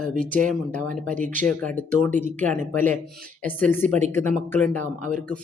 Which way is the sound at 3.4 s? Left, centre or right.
Centre.